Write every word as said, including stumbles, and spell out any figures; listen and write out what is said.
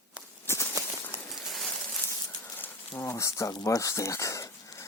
Ось так, бачите, як.